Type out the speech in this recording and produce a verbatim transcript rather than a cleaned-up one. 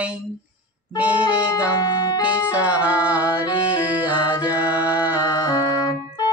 मेरे गम के सहारे आजा।